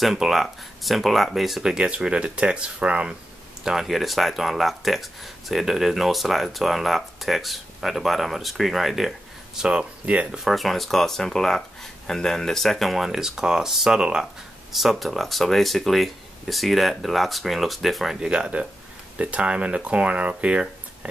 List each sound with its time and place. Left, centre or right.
0.0 s speech: centre
3.6 s speech: centre
9.6 s speech: centre
10.4 s speech: centre; by 20.6 s right